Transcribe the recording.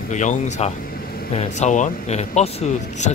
그 영흥사, 사원, 버스 주차.